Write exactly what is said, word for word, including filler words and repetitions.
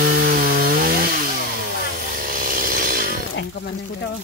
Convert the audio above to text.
ก็มันพูด